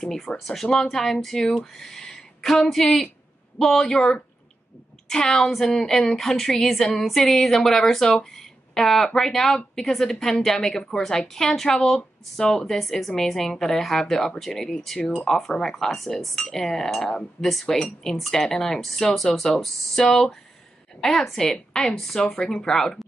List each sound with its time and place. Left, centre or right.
0.0 s a woman's voice: centre
22.2 s speech: left